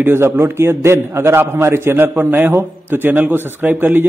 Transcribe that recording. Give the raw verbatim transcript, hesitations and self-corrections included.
Videos upload किए। Then अगर आप हमारे चैनल पर नए हो तो चैनल को सब्सक्राइब कर लीजिए।